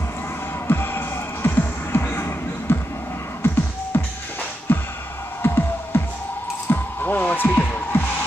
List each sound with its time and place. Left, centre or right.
0.7 s music: left